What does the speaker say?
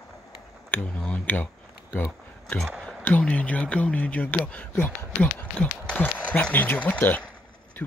Go, Nolan, go. Go, go, go, Ninja, go, Ninja, go, go, go, go, go. Rock Ninja, what the? Too